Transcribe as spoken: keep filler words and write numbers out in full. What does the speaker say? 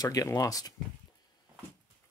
Start getting lost.